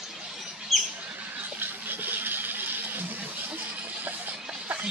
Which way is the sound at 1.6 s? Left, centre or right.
Right.